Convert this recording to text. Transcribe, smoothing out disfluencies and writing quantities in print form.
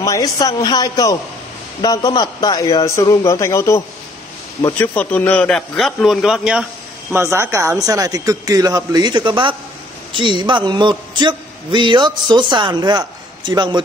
Máy xăng hai cầu đang có mặt tại showroom của Thành Auto. Một chiếc Fortuner đẹp gắt luôn các bác nhá. Mà giá cả xe này thì cực kỳ là hợp lý cho các bác. Chỉ bằng một chiếc Vios số sàn thôi ạ. Chỉ bằng một.